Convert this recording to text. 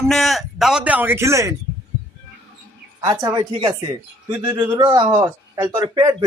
আপনি দাওয়াত দিয়ে আমাকে খিলেন। আচ্ছা ভাই, ঠিক আছে, তুই যদি রোজা হস তাহলে তোর পেট।